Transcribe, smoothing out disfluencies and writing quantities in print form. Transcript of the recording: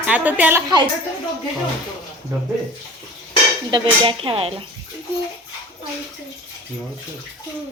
आता त्याला खायचं. डबे. डबे द्या खेळायला.